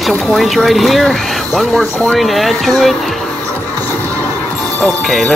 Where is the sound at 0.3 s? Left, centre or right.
Centre.